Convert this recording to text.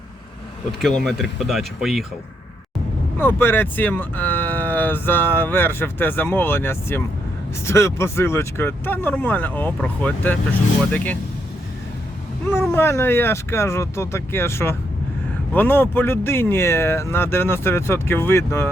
Тут кілометрик подачі, поїхав. Ну, перед цим завершив те замовлення з тою посилочкою. Та нормально. О, проходьте, пішоходики. Нормально, я ж кажу, то таке, що воно по людині на 90% видно.